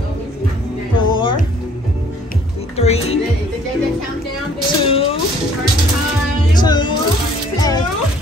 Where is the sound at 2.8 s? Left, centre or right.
Left.